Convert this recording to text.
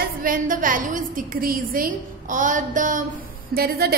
When the value is decreasing or there is a